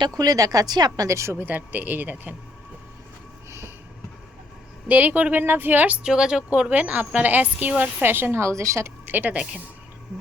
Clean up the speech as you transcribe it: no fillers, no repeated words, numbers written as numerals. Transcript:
খুলে দেখাচ্ছি আপনাদের সুবিধার্থে। এই যে দেখেন, দেরি করবেন না ভিউয়ার্স, যোগাযোগ করবেন আপনারা SQR fashion হাউসের সাথে। এটা দেখেন।